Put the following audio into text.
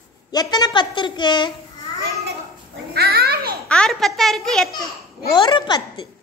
எத்தனை 10 இருக்கு? 6 10 இருக்கு. ஒரு 10.